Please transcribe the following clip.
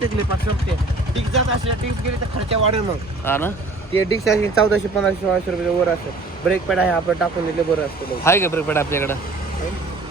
टिकले पाच संपते. डिक्स जात असेल, डिक्स गेली तर खर्च वाढेल मग. हा ना. ते डिक्स असेल 1400, 1500, 1600 रुपये वर असतं. ब्रेक पॅड आहे आपलं, टाकून दिले बरं असतं लवकर. आहे का ब्रेक पॅड आपल्याकडं?